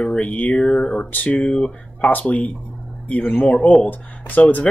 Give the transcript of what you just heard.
Were a year or two, possibly even more old. So it's very